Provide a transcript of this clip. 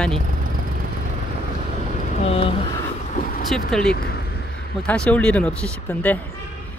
아니, 치프틀리크 뭐 다시 올 일은 없지 싶은데.